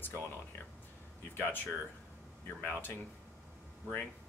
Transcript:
What's going on here. You've got your mounting ring.